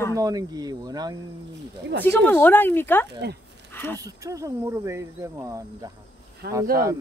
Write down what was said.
노는 게 원앙입니다. 지금은 원앙입니까? 예. 추석 무렵에 이래 되면 이제 황금.